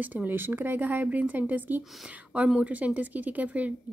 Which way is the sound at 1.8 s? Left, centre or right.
Centre.